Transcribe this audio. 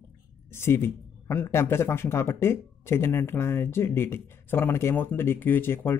CV and temperature function కాబట్టి change in internal energy dT. So మరి మనకి ఏమవుతుంది? dQ is equal.